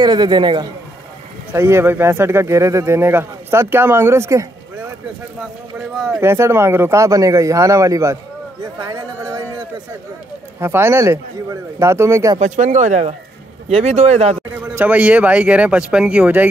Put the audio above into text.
कह रहे थे देने का? सही है भाई, 65 का कह रहे थे देने का। साथ क्या मांग रहे हो इसके? 65 मांग रहे हो। कहाँ बनेगा ये? हाना वाली बात। ये फाइनल है बड़े भाई मेरा 65। हाँ फाइनल है। दांतों में क्या 55 का हो जाएगा? ये भी दो है दांत। अच्छा भाई ये भाई कह रहे हैं 55 की हो जाएगी।